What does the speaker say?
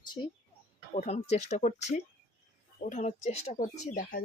ওঠানোর চেষ্টা করছি, ওঠানোর চেষ্টা করছি, দেখা।